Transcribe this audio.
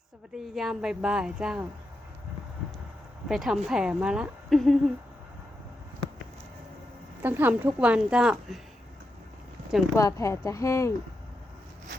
สวัสดียามบ่ายๆ เจ้า ไปทำแผลมาละ ต้องทำทุกวันเจ้า จ๋นกว่าแผลจะแห้ง